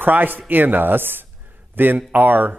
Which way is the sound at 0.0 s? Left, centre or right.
Right.